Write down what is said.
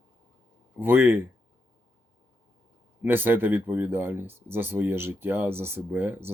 Ви несете відповідальність за своє життя, за себе, за